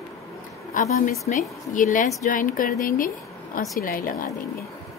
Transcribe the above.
अब हम इसमें ये लेस ज्वाइन कर देंगे और सिलाई लगा देंगे।